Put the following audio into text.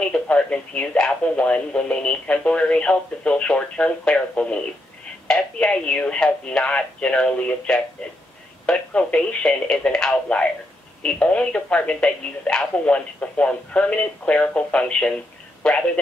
Departments use AppleOne when they need temporary help to fill short-term clerical needs. SEIU has not generally objected, but probation is an outlier, the only department that uses AppleOne to perform permanent clerical functions rather than